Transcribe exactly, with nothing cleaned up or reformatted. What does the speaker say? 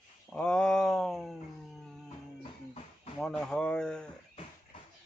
ও, মনে হয়।